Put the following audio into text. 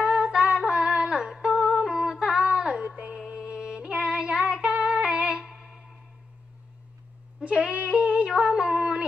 xa loa lỡ tu mu ta lỡ tê nia ya cái chỉ yo mu.